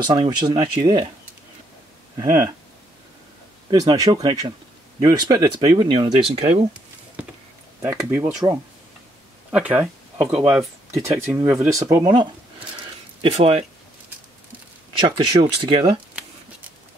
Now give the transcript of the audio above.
Something which isn't actually there. There's no shield connection. You would expect there to be, wouldn't you, on a decent cable? That could be what's wrong. Okay, I've got a way of detecting whether this is a problem or not. If I chuck the shields together,